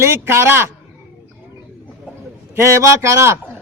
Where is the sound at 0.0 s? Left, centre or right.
Right.